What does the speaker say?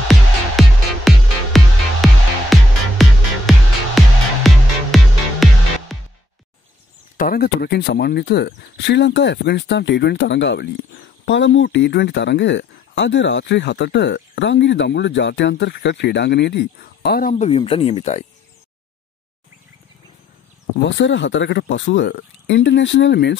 තරඟ තුනකින් සමන්විත ශ්‍රී ලංකා ඇෆ්ගනිස්තාන් T20 තරඟාවලිය පළමු T20 තරඟය අද රාත්‍රී 7ට රංගිරි දඹුල්ල ජාත්‍යන්තර ක්‍රිකට් ක්‍රීඩාංගණයේදී ආරම්භ වීමට නියමිතයි. වසර 4කට පසුව ඉන්ටර්නැෂනල් මෙන්ස්.